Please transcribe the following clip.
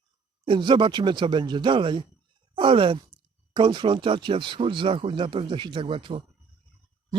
Więc zobaczymy, co będzie dalej, ale konfrontacja wschód-zachód na pewno się tak łatwo